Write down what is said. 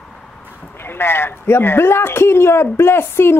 Amen. You're blocking your blessing.